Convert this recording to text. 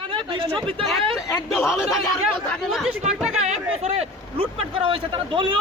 বিশ্ববিদ্যালয়ের একদল হলে থাকে, আরেক দল থাকে না। 25 লাখ টাকা এক বছরে লুটপাট করা হয়েছে, তারা দলীয়।